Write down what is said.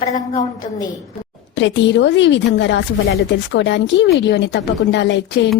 ప్రదంగా ఉంటుంది. ప్రతిరోజు ఈ విధంగా రాశి ఫలాలు తెలుసుకోవడానికి వీడియోని తప్పకుండా లైక్ చేయండి.